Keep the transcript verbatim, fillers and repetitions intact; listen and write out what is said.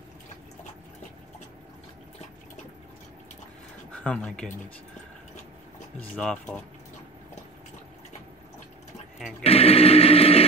Oh my goodness. This is awful. And